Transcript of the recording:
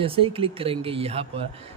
जैसे ही क्लिक करेंगे यहाँ पर।